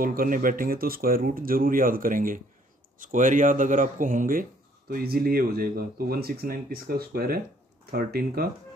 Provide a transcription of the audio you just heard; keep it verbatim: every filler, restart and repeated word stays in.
Solve करने बैठेंगे तो स्क्वायर रूट जरूर याद करेंगे। स्क्वायर याद अगर आपको होंगे तो इजीली ये हो जाएगा। तो one six nine किसका स्क्वायर है, थर्टीन का।